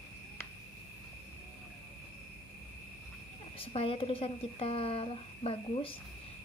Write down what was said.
Supaya tulisan kita bagus.